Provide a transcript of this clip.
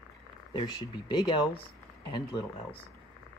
There should be big L's and little L's.